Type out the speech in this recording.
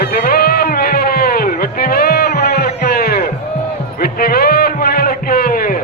வெற்றிவேல் வீரவேல், வெற்றிவேல் முருகனுக்கு, வெற்றிவேல் முருகனுக்கு.